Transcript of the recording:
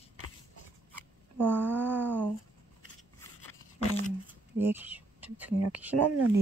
와우. 리액션, 지금 이렇게 힘없는.